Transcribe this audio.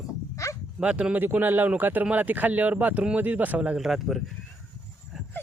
बाथरूममध्ये कोणाला लावू नका, तर मला ती खाल्ल्यावर बाथरूममध्येच बसावं लागेल रातभर.